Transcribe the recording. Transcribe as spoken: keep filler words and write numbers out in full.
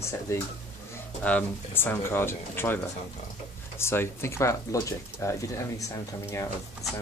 Set the um, sound card driver. Sound card. So think about logic. Uh, if you didn't have any sound coming out of the sound